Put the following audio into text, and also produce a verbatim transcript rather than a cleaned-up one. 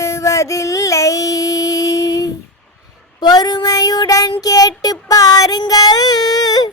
வருவதில்லை. பொறுமையுடன் கேட்டு பாருங்கள்.